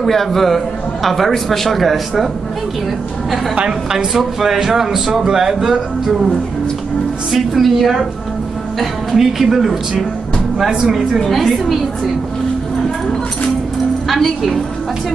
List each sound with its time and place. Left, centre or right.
0.0 s speech: centre
3.5 s a woman's voice: right
4.1 s speech: centre
7.3 s speech: centre
11.1 s speech: centre
14.0 s speech: centre